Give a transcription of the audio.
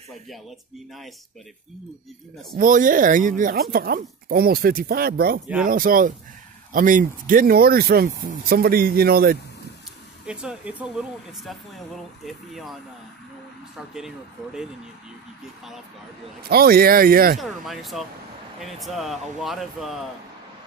It's like, yeah, let's be nice, but if you mess Well, yeah, I'm almost 55, bro. Yeah. You know, so I mean, getting orders from somebody, you know, that it's definitely a little iffy on, you know, when you start getting recorded and you get caught off guard, you're like, oh yeah, yeah. You just gotta remind yourself, and it's a lot of.